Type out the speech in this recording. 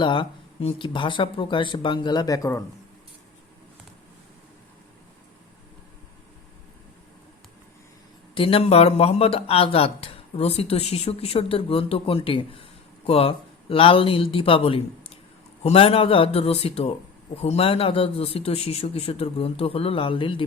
কি ভাষা প্রকাশ বাংলা ব্যাকরণ। 3 নম্বর, মোহাম্মদ আজাদ রচিত শিশু কিশোরদের গ্রন্থ কোনটি? ক লাল নীল দীপাবলি। হুমায়ুন আজাদ রচিত শিশু কিশোরদের গ্রন্থ হলো লাল নীল।